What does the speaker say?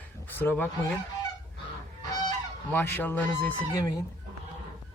Kusura bakmayın. Maşallahınızı esirgemeyin.